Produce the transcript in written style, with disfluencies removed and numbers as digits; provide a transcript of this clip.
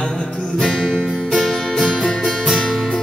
く。